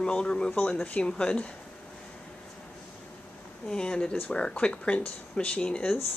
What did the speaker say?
Mold removal in the fume hood. And it is where our QuickPrint machine is.